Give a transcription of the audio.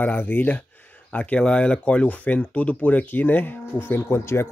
Maravilha. Aquela, ela colhe o feno tudo por aqui, né? O feno quando tiver.